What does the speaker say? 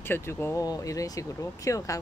켜주고 이런 식으로 키워가고.